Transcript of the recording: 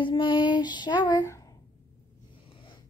Here's my shower.